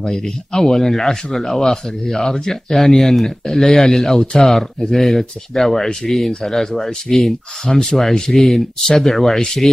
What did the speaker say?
غيرها. أولا العشر الأواخر هي أرجى، ثانيا ليالي الأوتار ليلة 21 23 25 27.